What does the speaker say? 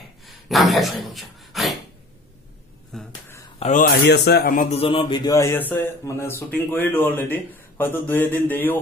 नाम है शहंशाह। আৰু আহি আছে আমাৰ দুজনৰ ভিডিঅ' আহি আছে, মানে শ্বুটিং কৰিলো অলৰেডি, হয়তো দুই এদিন দেৰিও।